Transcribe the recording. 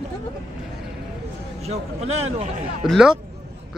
جاوك قلال وقيل. لا.